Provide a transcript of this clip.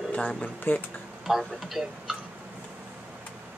Diamond pick.